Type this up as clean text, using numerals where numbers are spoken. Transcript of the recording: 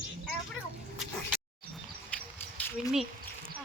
Vinny.